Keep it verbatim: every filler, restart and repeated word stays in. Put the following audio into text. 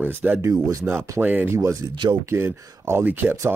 That dude was not playing. He wasn't joking. All he kept talking